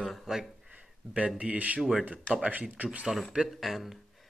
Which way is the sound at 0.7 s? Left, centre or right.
Right.